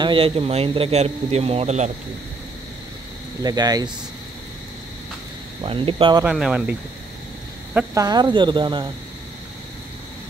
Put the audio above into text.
ഞാൻ വിചാരിച്ചു മഹീന്ദ്രക്കാർ പുതിയ മോഡൽ ഇറക്കി. ഇല്ല ഗായ്സ്, വണ്ടി പവർ തന്നെ വണ്ടിക്ക്. ആ ടയർ ചെറുതാണാ.